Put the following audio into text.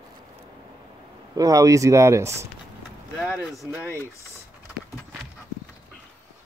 Look how easy that is. That is nice.